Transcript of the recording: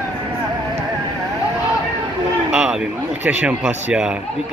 Abi muhteşem pas ya. Bir